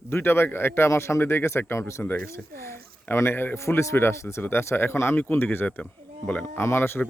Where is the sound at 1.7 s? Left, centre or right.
Left.